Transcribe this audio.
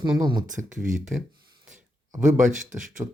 Основному це квіти. Ви бачите, що